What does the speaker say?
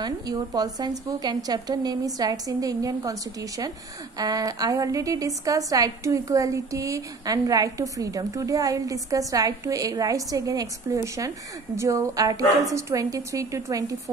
Your Polscience book and chapter name is Rights in the Indian Constitution. I already discussed right to equality and right to freedom. Today I will discuss rights against exploitation, जो articles is 23 to 24.